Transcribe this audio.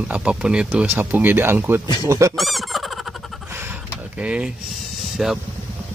Apapun itu sapu ge diangkut. Oke, siap.